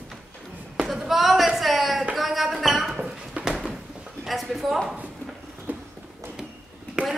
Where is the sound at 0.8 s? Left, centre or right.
Centre.